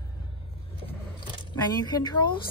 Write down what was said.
Menu controls.